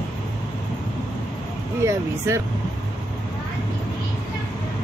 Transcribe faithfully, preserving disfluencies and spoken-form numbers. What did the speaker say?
Jeg viser.